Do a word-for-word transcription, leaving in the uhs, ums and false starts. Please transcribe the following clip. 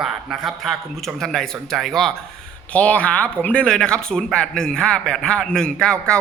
าทนะครับ ถ้าคุณผู้ชมท่านใดสนใจก็โทรหาผมได้เลยนะครับ ศูนย์ แปด หนึ่ง ห้า แปด ห้า หนึ่ง เก้า เก้า